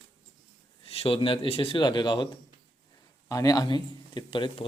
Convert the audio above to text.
शोधण्यात यशस्वी झालेलो आहोत आणि आम्ही तिथपर्यंत.